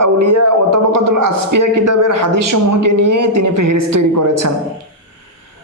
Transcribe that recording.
আউলিয়া ও তাবাকাতুল আসফিয়া কিতাবের হাদিসসমূহকে নিয়ে তিনি ফেহরিস্ত তৈরি করেছেন।